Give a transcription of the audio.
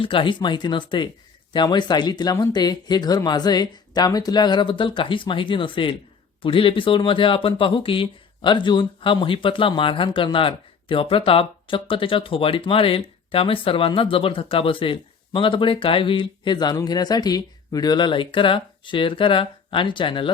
काहीच माहिती नसते. त्यामुळे सायली तिला म्हणते, हे घर माझं आहे, त्यामुळे तुला या घराबद्दल काहीच माहिती नसेल. पुढील एपिसोडमध्ये आपण पाहू की अर्जुन हा महिपतला मारहाण करणार, तेव्हा प्रताप चक्क त्याच्या थोबाडीत मारेल, त्यामुळे सर्वांना जबर धक्का बसेल. मग आता पुढे काय होईल हे जाणून घेण्यासाठी व्हिडिओला लाईक करा, शेअर करा आणि चॅनलला.